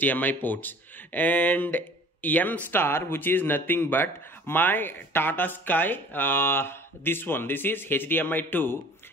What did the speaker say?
HDMI ports. And M star, which is nothing but my Tata Sky, this one, this is HDMI 2.